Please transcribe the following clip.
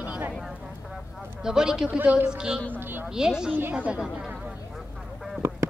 上り曲道付き三重新さざ波。